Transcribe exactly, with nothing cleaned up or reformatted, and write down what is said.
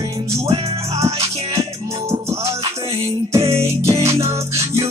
Where I can't move a thing, thinking of you.